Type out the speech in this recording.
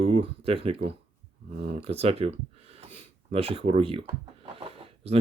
Техніку кацапів, наших ворогів.